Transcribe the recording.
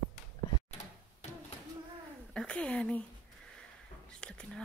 Okay, honey. Just looking at